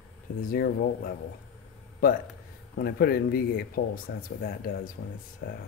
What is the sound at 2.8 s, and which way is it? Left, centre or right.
Speech, left.